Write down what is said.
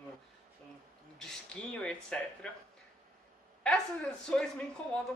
um disquinho, etc. Essas edições me incomodam.